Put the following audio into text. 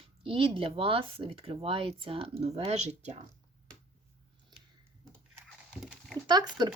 І для вас відкривається нове життя. І так,